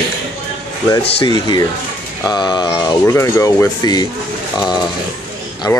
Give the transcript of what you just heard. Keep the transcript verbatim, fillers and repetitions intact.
Let's see here. Uh, we're gonna go with the, uh, I've